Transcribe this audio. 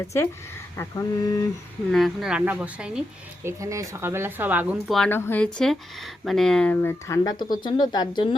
গেছে। এখন রান্না বসাইনি। এখানে সকালবেলা সব আগুন পোয়ানো হয়েছে, মানে ঠান্ডা তো প্রচণ্ড, তার জন্য।